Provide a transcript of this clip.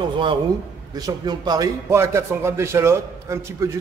En faisant un roux, des champignons de Paris, 300 à 400 grammes d'échalotes, un petit peu de jus.